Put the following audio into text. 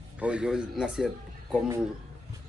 Pois eu nasci como.